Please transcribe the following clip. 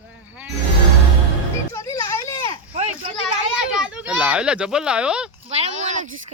ચોથી લાવે લે. લાવ્યો લે, જબર લાવ્યો.